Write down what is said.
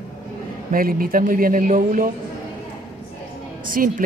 Me delimitan muy bien el lóbulo simple.